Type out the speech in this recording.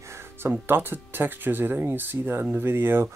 Some dotted textures here, don't you see that in the video?